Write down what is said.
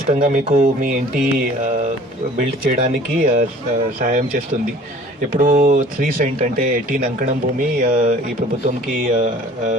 ఖచ్చితంగా మీకు మీ ఇంటి బిల్డ్ చేయడానికి సహాయం చేస్తుంది. ఇప్పుడు 3 సెంట్ అంటే 18 అంకణం భూమి ఈ ప్రభుత్వంకి.